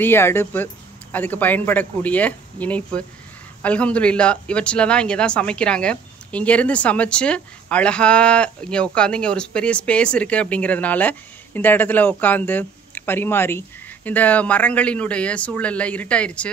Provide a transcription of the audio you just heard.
பெரிய அடுப்பு, அதுக்கு பயன்படக்கூடிய இணைப்பு. அல்ஹம்துலில்லாஹ், இவற்றில் தான் இங்கே தான் சமைக்கிறாங்க. இங்கேருந்து சமைச்சு அழகாக இங்கே உட்காந்து, இங்கே ஒரு பெரிய ஸ்பேஸ் இருக்குது அப்படிங்கிறதுனால இந்த இடத்துல உட்காந்து பரிமாறி இந்த மரங்களினுடைய சூழலில் இருட்டாயிருச்சு.